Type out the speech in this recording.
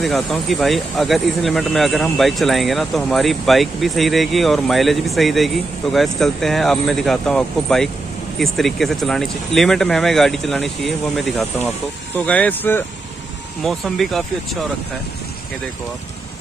दिखाता हूँ कि भाई अगर इस लिमिट में अगर हम बाइक चलाएंगे ना तो हमारी बाइक भी सही रहेगी और माइलेज भी सही देगी। तो गाइस चलते हैं, अब मैं दिखाता हूँ आपको बाइक किस तरीके से चलानी चाहिए, लिमिट में हमें गाड़ी चलानी चाहिए, वो मैं दिखाता हूँ आपको। तो गाइस मौसम भी काफ़ी अच्छा हो रखा है, ये देखो आप।